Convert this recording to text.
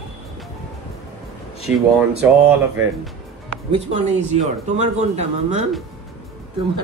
She wants all of it. Which one is your? তোমার কোনটা মামা? তোমার।